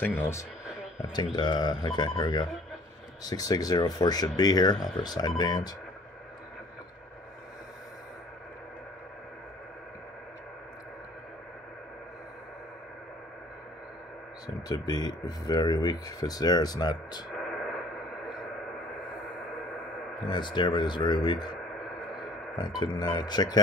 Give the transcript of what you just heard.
Signals. I think, okay, here we go. 6604 should be here, upper sideband. Seem to be very weak. If it's there, it's not. Yeah, it's there, but it's very weak. I can check